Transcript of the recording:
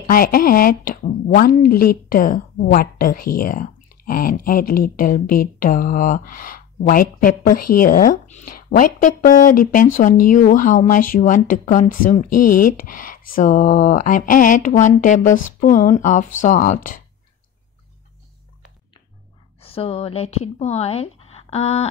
I add 1 liter water here and add little bit white pepper here. White pepper depends on you how much you want to consume it. So I add 1 tablespoon of salt. So let it boil.